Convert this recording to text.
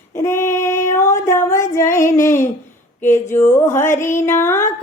રે ઓધવ જઈને કે જો હરિના.